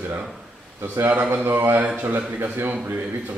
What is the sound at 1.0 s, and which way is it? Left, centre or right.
A man's voice, right.